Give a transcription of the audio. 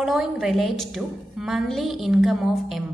Following relate to monthly income of.